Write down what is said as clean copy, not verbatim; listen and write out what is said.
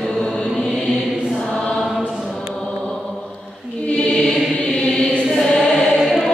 주님 상처 깊이.